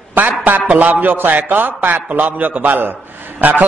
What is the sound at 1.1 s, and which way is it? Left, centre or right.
Speech, right.